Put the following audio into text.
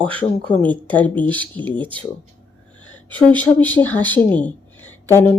অসংখ্য মিথ্যার বিষ গিলিয়েছ। শৈশবে সে হাসেনি, কেননা।